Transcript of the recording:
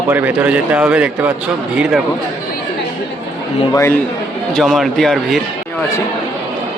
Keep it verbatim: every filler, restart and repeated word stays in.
পরে ভেতরে যেতে হবে। দেখতে পাচ্ছ ভিড়, দেখো মোবাইল জমা দেওয়ার ভিড় আছি।